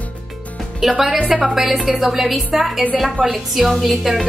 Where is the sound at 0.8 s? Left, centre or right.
Centre.